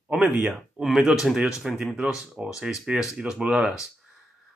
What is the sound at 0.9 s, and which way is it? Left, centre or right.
Speech, centre.